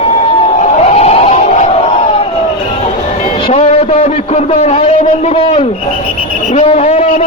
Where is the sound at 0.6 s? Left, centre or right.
Left.